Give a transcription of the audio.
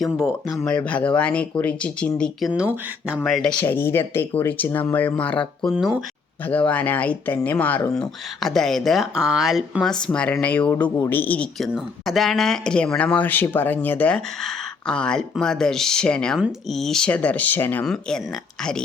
നമ്മൾ ഭഗവാനെക്കുറിച്ച് ചിന്തിക്കുന്നു, നമ്മളുടെ ശരീരത്തെക്കുറിച്ച് നമ്മൾ മറക്കുന്നു, ഭഗവാനായി തന്നെ മാറുന്നു. അതായത് ആത്മസ്മരണയോടുകൂടി ഇരിക്കുന്നു. അതാണ് രമണ മഹർഷി പറഞ്ഞത്, ആത്മദർശനം ഈശദർശനം എന്ന്. ഹരി.